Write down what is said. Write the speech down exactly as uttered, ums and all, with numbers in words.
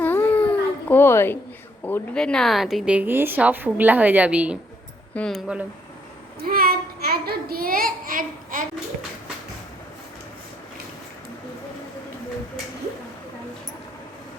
কই উঠবে না, তুই দেখিস সব ফুগলা হয়ে যাবি। হুম, বলো। হ্যাঁ, এত দিয়ে।